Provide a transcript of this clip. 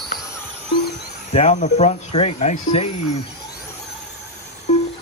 Down the front straight. Nice save.